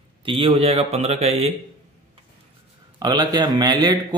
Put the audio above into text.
तो ये हो जाएगा 15 का ए। अगला क्या है, मैलेट को।